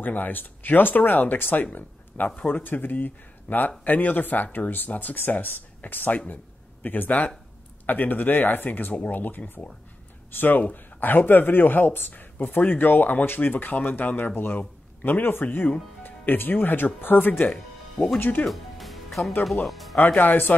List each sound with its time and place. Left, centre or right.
0.0 s speech: left
17.3 s speech: left
17.9 s speech: centre
18.5 s music: centre
19.4 s speech: centre
20.2 s speech: left